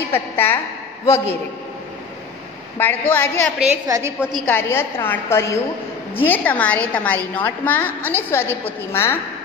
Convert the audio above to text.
પત્તા વગેરે. બાળકો, આજે આપણે સ્વાધ્યાય પોથી કાર્ય 3 કર્યું, જે તમારે તમારી નોટમાં અને સ્વાધ્યાય પોથીમાં.